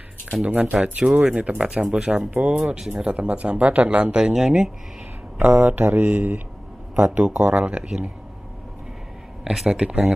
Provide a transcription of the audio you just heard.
Gantungan baju, ini tempat sampo-sampo, di sini ada tempat sampah, dan lantainya ini dari batu koral kayak gini. Estetik banget.